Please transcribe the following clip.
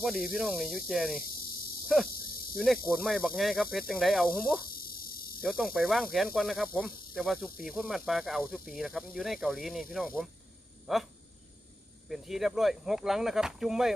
พอดีพี่น้องนี่อยู่แจนี่ อยู่ในโกนไม้บักไงครับเพชรจังไดเอาหุ่มบุ เดี๋ยวต้องไปวางแผนก่อนนะครับผมแต่ว่าสุปีคนมันปลาก็เอาสุปีนะครับอยู่ในเกาหลีนี่พี่น้องผม เอา เป็นที่เรียบร้อยหกหลังนะครับ จุ่มไว้